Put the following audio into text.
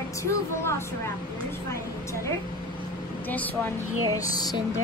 Two velociraptors fighting each other. This one here is Cinder.